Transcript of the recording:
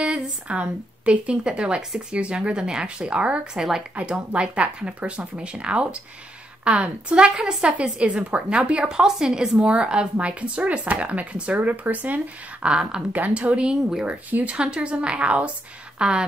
They think that they're like 6 years younger than they actually are, because I don't like that kind of personal information out. So that kind of stuff is important. Now, B.R. Paulson is more of my conservative side. I'm a conservative person. I'm gun-toting. We were huge hunters in my house.